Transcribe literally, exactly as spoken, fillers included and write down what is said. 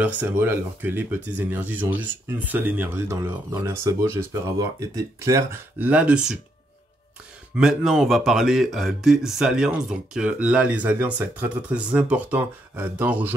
Leur symbole, alors que les petites énergies ont juste une seule énergie dans leur, dans leur symbole. J'espère avoir été clair là-dessus. Maintenant, on va parler euh, des alliances. Donc euh, là, les alliances, c'est très très très important euh, d'en rejoindre.